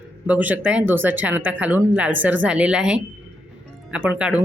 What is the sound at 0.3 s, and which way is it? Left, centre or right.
A woman's voice, centre.